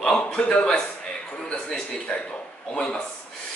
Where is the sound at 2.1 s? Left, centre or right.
Left.